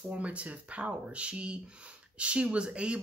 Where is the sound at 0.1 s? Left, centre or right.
Right.